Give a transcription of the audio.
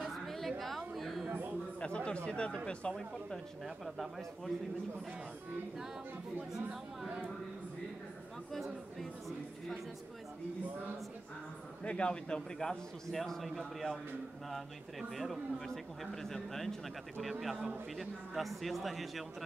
Bem legal e... Essa torcida do pessoal é importante, né? Para dar mais força ainda de continuar. Dá uma força, dá uma coisa no peito, assim, de fazer as coisas. Assim. Legal, então. Obrigado, sucesso aí, Gabriel, no Entrevero. Conversei com o representante na categoria Piá Farroupilha da 6ª região.